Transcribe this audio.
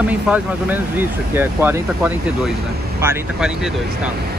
Também faz mais ou menos isso, que é 40 42, né? 40, 42, tá.